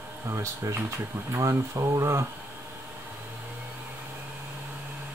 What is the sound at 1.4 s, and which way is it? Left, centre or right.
Speech, right.